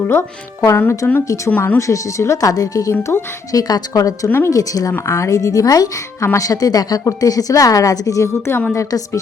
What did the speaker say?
করানোর জন্য কিছু মানুষ এসেছিলো, তাদেরকে কিন্তু সেই কাজ করার জন্য আমি গেছিলাম। আর এই দিদিভাই আমার সাথে দেখা করতে এসেছিলো। আর আজকে যেহেতু আমাদের একটা